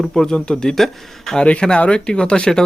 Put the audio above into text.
পর্যন্ত দিতে। আর এখানে আরও একটি কথা, সেটা